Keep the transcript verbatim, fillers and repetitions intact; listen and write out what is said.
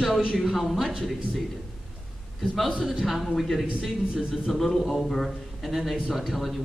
Shows you how much it exceeded. Because most of the time when we get exceedances, it's a little over, and then they start telling you.